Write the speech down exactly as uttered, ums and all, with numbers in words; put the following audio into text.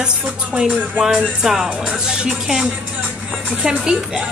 Just for twenty-one dollars. You can you can beat that.